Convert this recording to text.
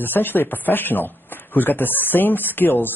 Essentially a professional who's got the same skills.